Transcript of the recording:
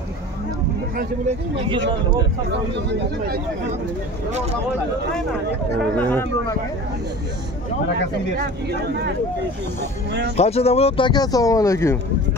Qanchadan bo'lyapti aka? Assalomu alaykum.